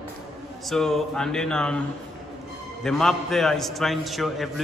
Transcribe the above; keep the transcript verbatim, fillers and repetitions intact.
So, and then um, the map there is trying to show every.